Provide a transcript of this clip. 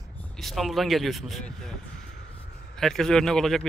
İstanbul'dan geliyorsunuz. Evet. Herkese örnek olacak bir